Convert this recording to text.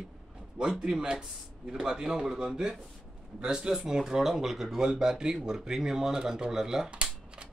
Y3 Max இது பார்த்தீங்கன்னா உங்களுக்கு வந்து ப்ரஷ்லெஸ் மோட்டரோட உங்களுக்கு டுவல் பேட்டரி, ஒரு ப்ரீமியமான கண்ட்ரோலரில்.